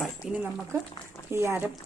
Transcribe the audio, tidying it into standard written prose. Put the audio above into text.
ഇനി നമുക്ക് ഈ അര